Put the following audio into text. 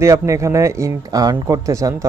যদি আপনি এখানে আর্ন করতে চান।